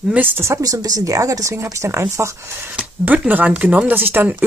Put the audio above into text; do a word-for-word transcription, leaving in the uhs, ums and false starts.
Mist, das hat mich so ein bisschen geärgert, deswegen habe ich dann einfach Büttenrand genommen, dass ich dann